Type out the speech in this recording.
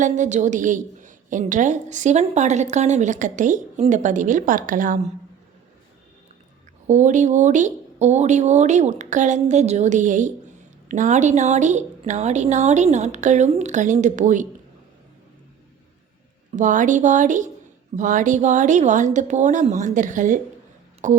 கலந்த ஜோதியை என்ற சிவன் பாடலுக்கான விளக்கத்தை இந்த பதிவில் பார்க்கலாம். ஓடி ஓடி ஓடி ஓடி உட்கலந்த ஜோதியை நாடி நாடி நாடி நாடி நாட்களும் கழிந்து போய் வாடி வாடி வாடி வாடி வாழ்ந்து போன மாந்தர்கள்.